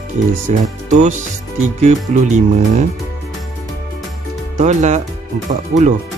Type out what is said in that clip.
Okey, 135 tolak 40.